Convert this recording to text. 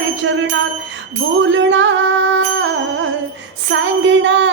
चरणात. बोलणार, सांगणार.